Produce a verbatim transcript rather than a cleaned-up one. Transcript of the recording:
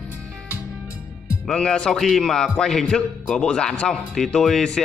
Vâng, sau khi mà quay hình thức của bộ dàn xong thì tôi sẽ